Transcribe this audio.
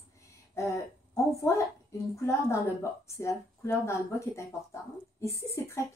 On voit une couleur dans le bas. C'est la couleur dans le bas qui est importante. Ici, c'est très